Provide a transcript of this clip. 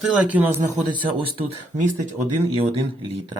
Який у нас знаходиться ось тут, містить 1,1 літра.